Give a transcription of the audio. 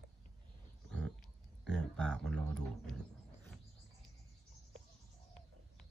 เนี่ยปากมันรอดูดอยู่